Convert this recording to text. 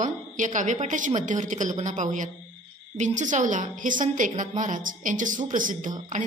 या काव्यपाठाची मध्यवर्ती कल्पना पाहूयात. विंचू चावला हे संत एकनाथ महाराज यांचे सुप्रसिद्ध आणि